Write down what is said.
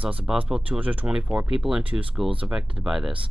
Also possible 224 people in two schools affected by this.